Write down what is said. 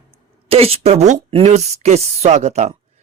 ತೇಜ್ ಪ್ರಭು ನ್ಯೂಸ್ಗೆ ಸ್ವಾಗತ.